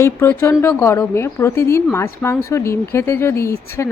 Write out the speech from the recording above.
এই প্রচণ্ড গরমে প্রতিদিন মাছ মাংস ডিম খেতে যদি ইচ্ছে